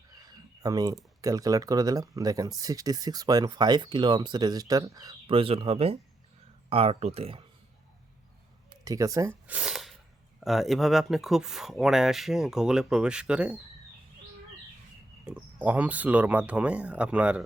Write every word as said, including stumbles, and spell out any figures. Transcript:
আমি ক্যালকুলেট করে দিলাম। দেখেন, sixty six point five kilo ohms resistor প্রয়োজন হবে আর টুতে, ঠিক আছে? এভাবে আপনি খুব অনায়াসে গুগলে প্রবেশ করে ওহমস লোর মাধ্যমে আপনার।